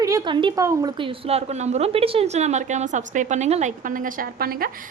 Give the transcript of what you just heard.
Video கண்டிப்பாக உங்களுக்கு யூஸ்ஃபுல்லாக இருக்கும் நம்புறோம். பிடிச்சிருந்துச்சுன்னா மறக்காமல் சப்ஸ்கிரைப் பண்ணுங்கள், லைக் பண்ணுங்கள், ஷேர் பண்ணுங்கள்.